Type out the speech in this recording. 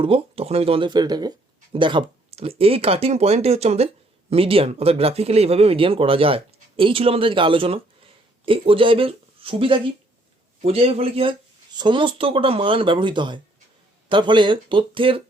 করবো তখন আমি তোমাদের ফের এটাকে দেখাবো। তাহলে এই কাটিং পয়েন্টই হচ্ছে আমাদের মিডিয়ান, অর্থাৎ গ্রাফিক্যালি এইভাবে মিডিয়ান করা যায়। এই ছিল আমাদের আজকে আলোচনা। এই ওজাইভের সুবিধা কি? ওজাইভের ফলে কী হয়, সমস্ত কটা মান ব্যবহৃত হয়, তার ফলে তথ্যের